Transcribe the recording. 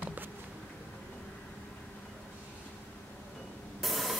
(no speech)